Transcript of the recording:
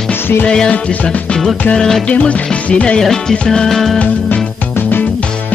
Sina yaachisa yoo karaa deemus sina yaachisa.